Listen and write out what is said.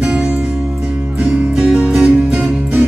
(no speech)